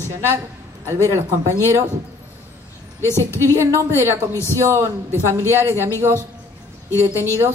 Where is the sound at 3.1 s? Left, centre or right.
Left.